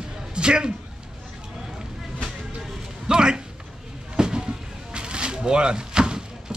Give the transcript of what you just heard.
1000，落来，无啦。